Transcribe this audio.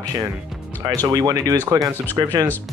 All right, so what you want to do is click on subscriptions.